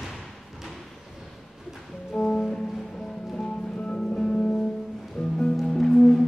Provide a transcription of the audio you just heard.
(no speech)